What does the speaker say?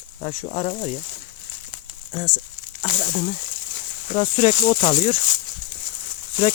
Ha şu ara var ya. Nasıl avradını. Burası sürekli ot alıyor. Sürekli.